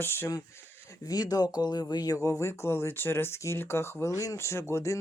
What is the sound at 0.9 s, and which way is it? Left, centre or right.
Speech, left.